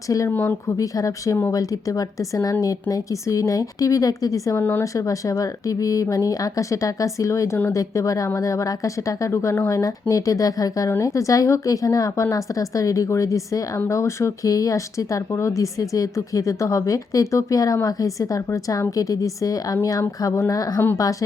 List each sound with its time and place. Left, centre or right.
0.1 s a woman's voice: left
4.5 s speech: left
4.8 s a woman's voice: left
10.8 s a woman's voice: left